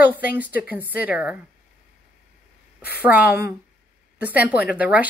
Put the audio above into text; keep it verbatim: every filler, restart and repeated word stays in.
Things to consider from the standpoint of the Russian.